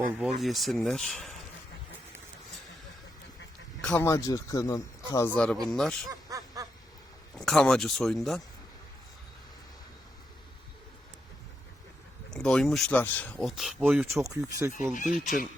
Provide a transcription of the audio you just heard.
Bol bol yesinler. Kamacı ırkının kazları bunlar. Kamacı soyundan. Doymuşlar. Ot boyu çok yüksek olduğu için.